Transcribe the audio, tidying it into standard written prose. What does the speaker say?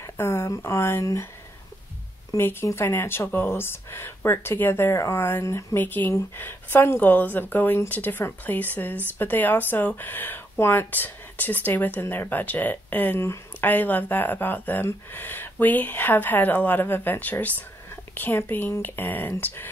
on making financial goals, work together on making fun goals of going to different places, but they also want to stay within their budget, and I love that about them. We have had a lot of adventures, camping and